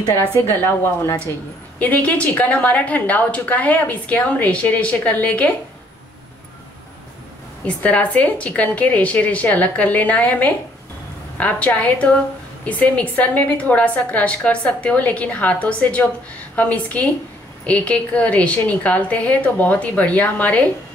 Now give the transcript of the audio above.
तरह से गला हुआ होना चाहिए। ये देखिए चिकन हमारा ठंडा हो चुका है। अब इसके हम रेशे रेशे कर लेंगे। इस तरह से चिकन के रेशे रेशे अलग कर लेना है हमें। आप चाहे तो इसे मिक्सर में भी थोड़ा सा क्रश कर सकते हो, लेकिन हाथों से जब हम इसकी एक एक रेशे निकालते हैं तो बहुत ही बढ़िया हमारे।